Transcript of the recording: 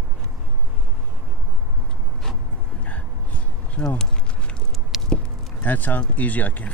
So that's how easy I can.